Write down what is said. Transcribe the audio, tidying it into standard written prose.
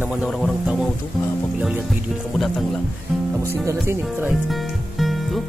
Mana orang-orang Tawau tu, apabila lihat video ni kamu datanglah. Kamu singgahlah sini, try. Tu.